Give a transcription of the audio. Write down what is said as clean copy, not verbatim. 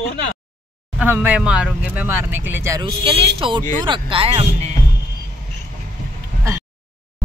हाँ, मैं मारूंगी, मैं मारने के लिए जा रही हूँ। उसके लिए छोटू रखा है हमने।